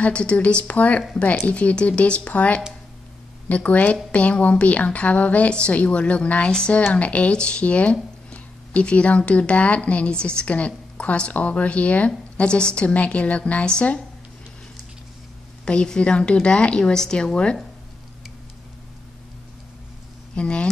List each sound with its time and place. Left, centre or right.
0.0 s speech: left
15.6 s speech: centre
20.3 s speech: centre